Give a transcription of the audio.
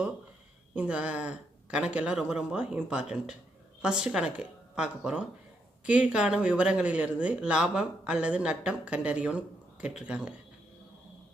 இந்த கணக்கெல்லாம் ரொம்ப ரொம்ப இம்பார்ட்டண்ட். ஃபஸ்ட்டு கணக்கு பார்க்க போகிறோம். கீழ்காணும் விவரங்களிலிருந்து லாபம் அல்லது நட்டம் கண்டறியும்னு கேட்டிருக்காங்க.